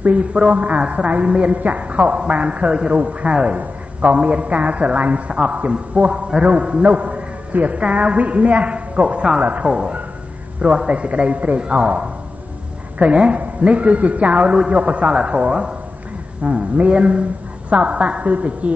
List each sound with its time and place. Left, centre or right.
0.0 s a man's voice: right
9.7 s a woman's voice: right